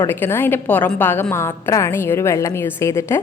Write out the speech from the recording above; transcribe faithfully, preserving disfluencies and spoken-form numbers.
തുടയ്ക്കുന്നത്. അതിന്റെ പുറം ഭാഗം മാത്രമാണ് ഈ ഒരു വെള്ളം യൂസ് ചെയ്തിട്ട്.